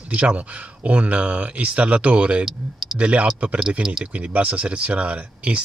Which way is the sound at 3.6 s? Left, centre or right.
Centre.